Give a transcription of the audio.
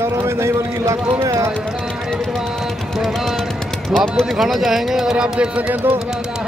हजारों में नहीं बल्कि लाखों में है। आपको दिखाना चाहेंगे अगर आप देख सकें तो।